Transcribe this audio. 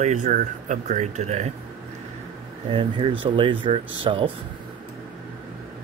Laser upgrade today, and here's the laser itself.